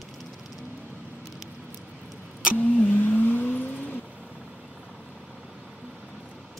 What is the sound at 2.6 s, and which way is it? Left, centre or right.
Vehicle, left.